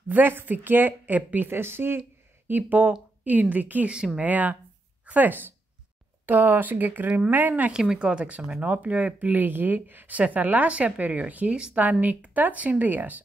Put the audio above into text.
Δέχθηκε επίθεση υπό ινδική σημαία χθες. Το συγκεκριμένα χημικό δεξαμενόπλοιο επλήγει σε θαλάσσια περιοχή στα ανοιχτά της Ινδίας.